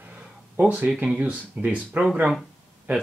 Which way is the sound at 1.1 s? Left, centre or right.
Centre.